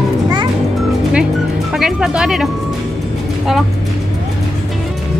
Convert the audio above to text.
Nih, pakein sepatu ade dong. Tolong.